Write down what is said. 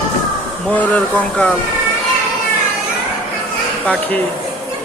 ময়ূরের কঙ্কাল, পাখি।